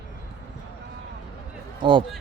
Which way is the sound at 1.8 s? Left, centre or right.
Right.